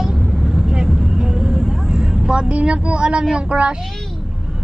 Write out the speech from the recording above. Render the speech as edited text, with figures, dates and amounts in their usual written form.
Baka di niya po alam yung crush.